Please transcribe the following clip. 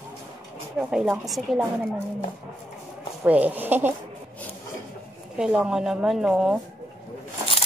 Pero okay lang kasi kailangan naman yun eh. Weh. Kailangan naman, no.